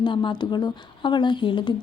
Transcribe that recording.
ಮಾತುಗಳು ಅವಳು ಹೇಳದಿದ್ದರೂ.